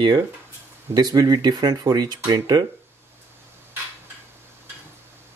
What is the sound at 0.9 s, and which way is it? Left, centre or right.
Speech, right.